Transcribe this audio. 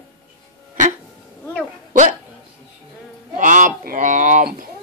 Huh? No. What? Womp womp.